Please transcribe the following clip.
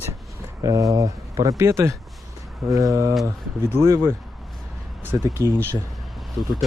Парапети, відливи, все таке інше. Тут у